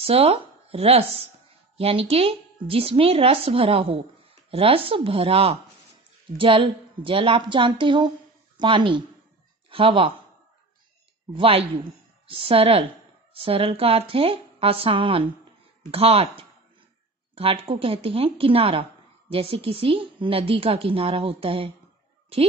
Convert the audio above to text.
सरस यानी कि जिसमें रस भरा हो, रस भरा। जल, जल आप जानते हो, पानी। हवा, वायु। सरल, सरल का अर्थ है आसान। घाट, घाट को कहते हैं किनारा, जैसे किसी नदी का किनारा होता है, ठीक।